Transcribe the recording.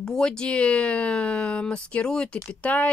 Боди маскирует и питает.